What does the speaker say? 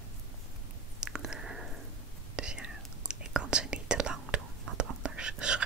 Dus ja, ik kan ze niet te lang doen, want anders.